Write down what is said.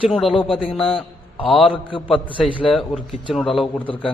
கிச்சனோட அளவு பார்த்தீங்கன்னா 6க்கு 10 சைஸில் ஒரு கிச்சனோட அளவு கொடுத்துருக்காங்க.